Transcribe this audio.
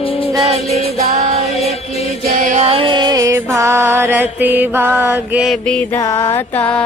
मंगलदायक जय हे भारत भाग्य विधाता।